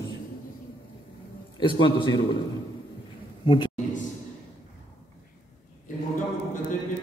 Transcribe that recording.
Es cuanto, señor gobernador. Muchas. El volcán Popocatépetl.